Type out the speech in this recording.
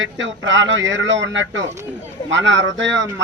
చెట్టు ప్రాణం ఏరులో ఉన్నట్టు మన హృదయం.